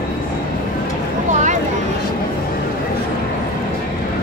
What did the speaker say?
Who are they?